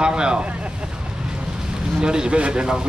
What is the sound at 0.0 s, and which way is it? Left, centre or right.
Speech, right.